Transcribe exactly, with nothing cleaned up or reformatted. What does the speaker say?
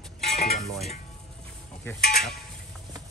ดูอันลอย โอเคครับ